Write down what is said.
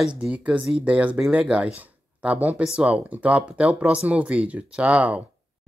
Dicas e ideias bem legais. Tá bom, pessoal? Então até o próximo vídeo. Tchau!